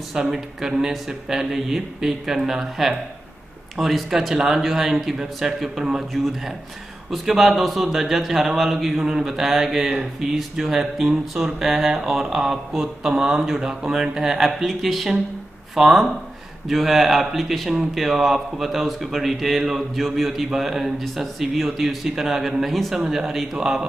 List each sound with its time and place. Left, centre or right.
0.1 s speech: centre